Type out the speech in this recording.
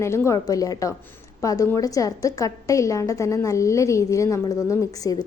കുഴപ്പമില്ല കേട്ടോ. അപ്പോൾ അതും കൂടെ ചേർത്ത് കട്ടയില്ലാണ്ട് തന്നെ നല്ല രീതിയിൽ നമ്മളിതൊന്ന് മിക്സ് ചെയ്തിട്ട്.